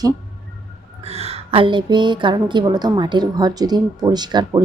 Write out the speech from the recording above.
আর লেপে, কারণ কি বলতো, মাটির ঘর যদি পরিষ্কার।